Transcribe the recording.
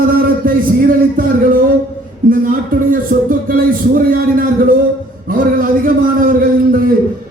பொருளாதாரத்தை சீரழித்தார்களோ, இந்த நாட்டுடைய சொத்துக்களை சூறையாடினார்களோ அவர்கள் அதிகமானவர்கள் என்று.